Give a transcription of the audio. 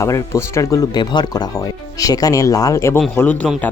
খাবারের পোস্টারগুলো ব্যবহার করা হয়, সেখানে লাল এবং হলুদ রংটা।